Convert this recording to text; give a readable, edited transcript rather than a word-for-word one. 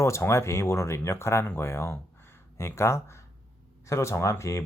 정할 비밀번호를 입력하라는 거예요. 그러니까 새로 정한 비밀.